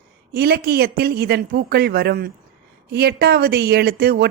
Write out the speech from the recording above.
இலக்கியத்தில் இதன் பூக்கள் வரும். எட்டாவது எழுத்து.